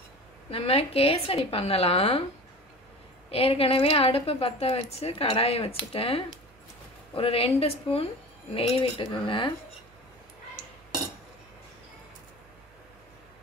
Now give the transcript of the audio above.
நம்ம கேசரி பண்ணலாம். ஏற்கனவே அடுப்பை பற்ற வச்சு கடாயை வச்சுட்டேன். ஒரு 2 ஸ்பூன் நெய் விட்டுக்குங்க.